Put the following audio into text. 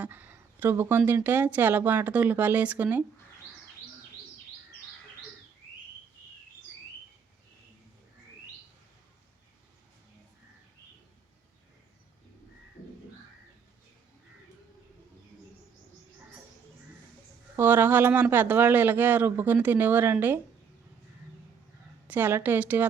రుబ్బుకొని తింటే చాలా బాగుంటుంది ఉల్లిపాయలు వేసుకుని. పూర్వకాలం మన పెద్దవాళ్ళు ఇలాగే రుబ్బుకొని తినేవారండి. చాలా టేస్టీ.